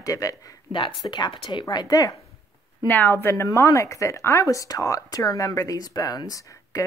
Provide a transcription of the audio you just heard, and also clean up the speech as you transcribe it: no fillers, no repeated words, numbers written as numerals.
Divot. That's the capitate right there. Now, the mnemonic that I was taught to remember these bones goes